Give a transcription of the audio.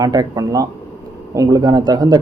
Contact பண்ணலாம். உங்களுக்கான தகுந்த.